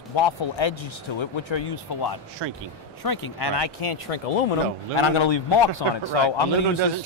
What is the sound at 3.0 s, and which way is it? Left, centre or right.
Speech, left.